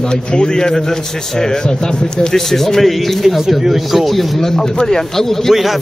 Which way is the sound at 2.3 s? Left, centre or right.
Centre.